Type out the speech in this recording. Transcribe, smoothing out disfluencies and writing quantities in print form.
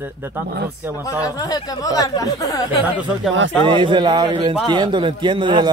De tanto sol que aguantaba. De tanto sol que aguantaba. Sí, dice la Abby, lo entiendo, lo entiendo.